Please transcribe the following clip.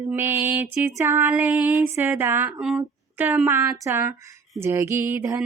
मेची चाले सदा उत्तमाचा जगी धन.